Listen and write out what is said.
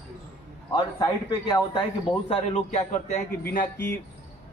और साइड पे क्या होता है कि बहुत सारे लोग क्या करते हैं कि बिना की।